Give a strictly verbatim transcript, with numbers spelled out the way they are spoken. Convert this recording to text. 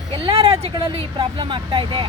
ಎಲ್ಲ ರಾಜ್ಯಗಳಲ್ಲೂ ಈ ಪ್ರಾಬ್ಲಮ್ ಆಗ್ತಾ ಇದೆ.